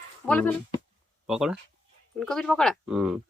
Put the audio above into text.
বলে ফেলো। পকোড়া। ফুলকপির পকোড়া। হুম।